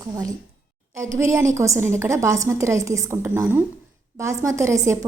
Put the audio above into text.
Egg biryani కోసం నేను ఇక్కడ బాస్మతి రైస్ తీసుకుంటున్నాను. బాస్మతి రైస్ ఎప్పుడు